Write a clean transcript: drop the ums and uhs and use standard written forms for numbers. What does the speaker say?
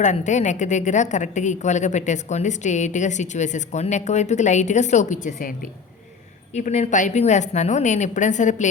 అంతే, నెక్ దగ్గర కరెక్ట్గా ఈక్వల్గా పెట్టేసుకోండి. స్ట్రేట్గా స్టిచ్ వేసేసుకోండి. నెక్ వైపుకి లైట్గా స్లోప్ ఇచ్చేసేయండి. ఇప్పుడు నేను పైపింగ్ వేస్తున్నాను. నేను ఎప్పుడైనా సరే.